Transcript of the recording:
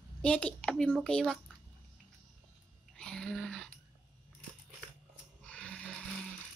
Lihat, Abi buka iwak.